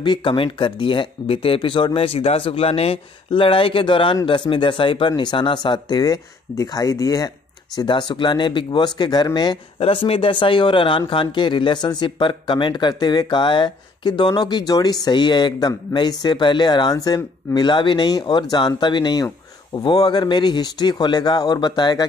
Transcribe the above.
भी कमेंट कर दिए है। बीते एपिसोड में सिद्धार्थ शुक्ला ने लड़ाई के दौरान रश्मि देसाई पर निशाना साधते हुए दिखाई दिए हैं। सिद्धार्थ शुक्ला ने बिग बॉस के घर में रश्मि देसाई और अरहान खान के रिलेशनशिप पर कमेंट करते हुए कहा है कि दोनों की जोड़ी सही है एकदम। मैं इससे पहले अरहान से मिला भी नहीं और जानता भी नहीं हूँ। वो अगर मेरी हिस्ट्री खोलेगा और बताएगा।